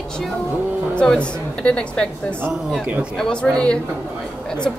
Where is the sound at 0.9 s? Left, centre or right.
Centre.